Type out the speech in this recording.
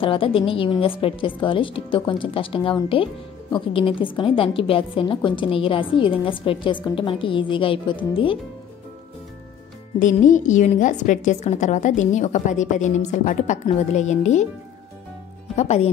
తర్వాత దీన్ని ఈవెన్గా స్ప్రెడ్ చేసుకోవాలి. స్టిక్తో కొంచెం కష్టంగా ఉంటే ఒక గిన్నె తీసుకొని దానికి బ్యాక్ సైడ్న కొంచెం నెయ్యి రాసి ఈ విధంగా స్ప్రెడ్ చేసుకుంటే మనకి ఈజీగా అయిపోతుంది. దీన్ని ఈవెన్గా స్ప్రెడ్ చేసుకున్న తర్వాత దీన్ని ఒక 10-15 నిమిషాల పాటు పక్కన వదిలేయండి. ఒక 15